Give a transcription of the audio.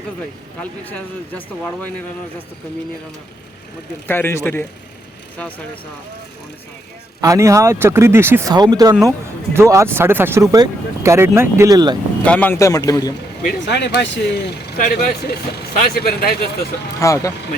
राहील. कालपेक्षा जास्त वाढवाय नाही राहणार, जास्त कमी नाही राहणार, मध्यम. काय रेंज तरी आहे? 6, 6.5, 5.75. आणि हा चक्री देशी साहो मित्रांनो, जो आज 750 रुपये कॅरेटनं गेलेला आहे. काय मागताय म्हटलं मीडियम? 550. 550, 600 पर्यंत आहे जास्त तसं. हा का?